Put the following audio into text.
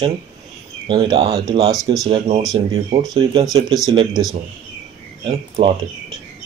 And it will ask you select nodes in viewport, so you can simply select this node and plot it.